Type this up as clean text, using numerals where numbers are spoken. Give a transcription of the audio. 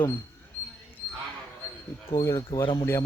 இக்கோவிலுக்கு வர முடியாமல்.